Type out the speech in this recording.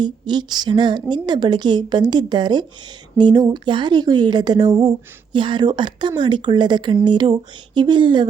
ಈ ಕ್ಷಣ ನಿನ್ನ ಬಳಿಗೆ ಬಂದಿದ್ದಾರೆ. ನೀನು ಯಾರಿಗೂ ಹೇಳದ ನೋವು, ಯಾರೂ ಅರ್ಥ ಮಾಡಿಕೊಳ್ಳದ ಕಣ್ಣೀರು, ಇವೆಲ್ಲವನ್ನೂ.